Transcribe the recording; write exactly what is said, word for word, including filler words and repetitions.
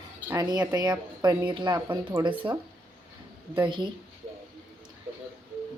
आणि आता या पनीरला आपण थोडंसं दही.